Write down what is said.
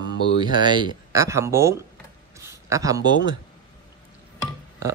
12 áp 24, áp 24. Đó.